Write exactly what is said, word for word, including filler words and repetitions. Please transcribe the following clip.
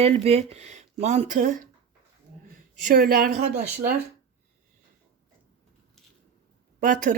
Bir mantı. Şöyle arkadaşlar batır.